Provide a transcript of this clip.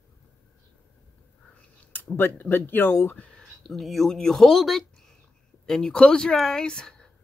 But you know, you hold it and you close your eyes.